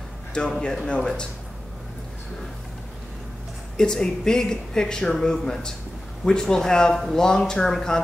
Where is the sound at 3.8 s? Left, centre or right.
Centre.